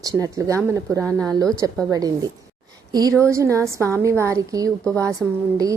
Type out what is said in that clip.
వచ్చినట్లుగా మన పురాణాల్లో చెప్పబడింది. ఈ రోజున స్వామివారికి ఉపవాసం ఉండి